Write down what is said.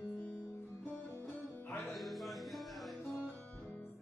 I know you were trying to get that.